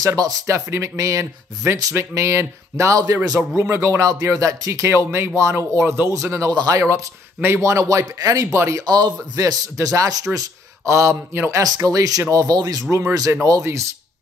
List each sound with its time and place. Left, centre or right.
0.0 s speech: right
6.5 s speech: right
7.6 s speech: right
8.8 s speech: right
9.4 s speech: right
11.6 s speech: right
12.9 s speech: right
13.3 s speech: right